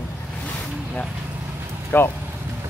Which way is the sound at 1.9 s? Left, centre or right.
Left.